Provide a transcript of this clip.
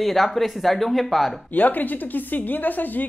Irá precisar de um reparo. E eu acredito que seguindo essas dicas,